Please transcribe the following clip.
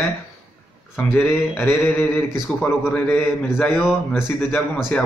समझे रे? अरे रे रे रे, किसको फॉलो कर रहे रे मिर्जायो? मसीह दज्जाल को मसीह।